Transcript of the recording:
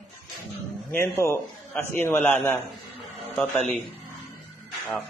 Ngayon po, as in wala na. Totally. Okay.